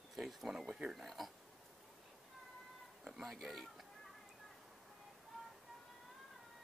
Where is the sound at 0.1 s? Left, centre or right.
Centre.